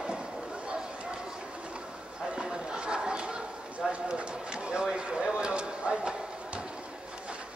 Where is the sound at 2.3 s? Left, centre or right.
Right.